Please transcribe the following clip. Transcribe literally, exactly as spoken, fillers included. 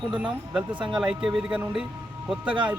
అనుకుంటున్నాం. దళిత సంఘాల ఐక్య వేదిక నుండి కొత్తగా.